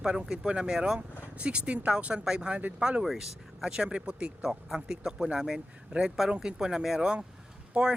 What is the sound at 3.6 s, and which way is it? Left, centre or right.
Speech, centre.